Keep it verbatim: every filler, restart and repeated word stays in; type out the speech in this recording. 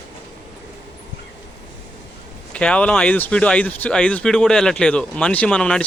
కేవలం ఐదు స్పీడు, ఐదు ఐదు స్పీడ్ కూడా వెళ్ళట్లేదు మనిషి. మనం నడిచి.